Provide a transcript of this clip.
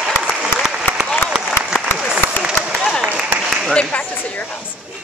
They practice at your house.